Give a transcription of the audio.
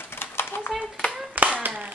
Because I'm confident.